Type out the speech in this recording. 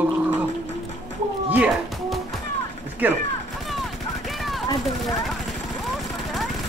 Go, go, go, go. Yeah. Let's get him. I don't know.